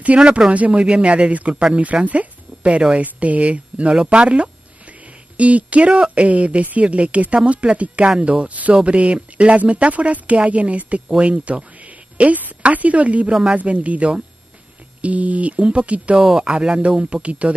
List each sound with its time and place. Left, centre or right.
0.1 s speech: right
2.0 s a sound: right
3.0 s speech: right
11.1 s a woman's voice: right
13.3 s speech: right
13.6 s speech: right
16.2 s speech: centre; by 17.6 s right